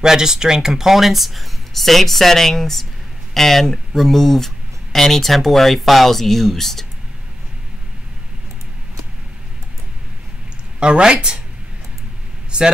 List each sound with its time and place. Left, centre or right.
0.0 s speech: centre
10.8 s speech: centre
12.4 s a sound: centre